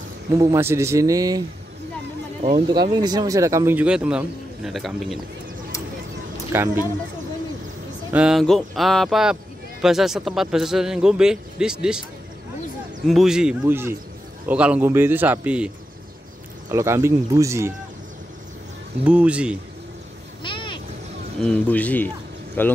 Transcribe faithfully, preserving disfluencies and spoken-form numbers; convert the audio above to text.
Mumpung masih di sini. Oh, untuk kambing di sini masih ada kambing juga ya teman-teman. Ini ada kambing ini. Kambing. Uh, go, apa bahasa setempat, bahasa setempat gombe, dis dis. Mbuzi, mbuzi. Oh, kalau gombe itu sapi. Kalau kambing mbuzi. Mbuzi. Hmm, mbuzi. Kalau